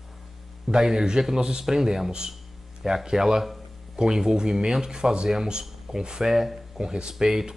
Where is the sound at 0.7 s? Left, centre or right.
Centre.